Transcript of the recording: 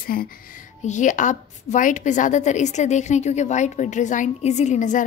हैं। ये आप वाइट पे ज़्यादातर इसलिए देख रहे हैं क्योंकि वाइट पे डिज़ाइन इजीली नज़र।